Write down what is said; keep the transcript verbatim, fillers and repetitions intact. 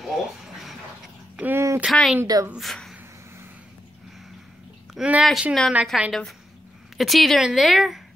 Mm, kind of. Actually, no, not kind of. It's either in there.